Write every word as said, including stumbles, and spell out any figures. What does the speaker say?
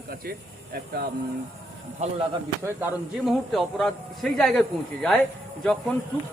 কাছে একটা উম, ভালো লাগার বিষয়, কারণ যে মুহূর্তে অপরাধ সেই জায়গায় পৌঁছে যায় যখন।